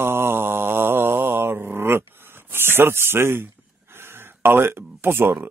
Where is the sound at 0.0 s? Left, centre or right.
Right.